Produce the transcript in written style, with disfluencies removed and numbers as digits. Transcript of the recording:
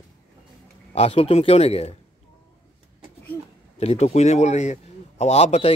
School तुम क्यों नहीं गए? चलिए, तो कोई नहीं बोल रही है। अब आप बताइए।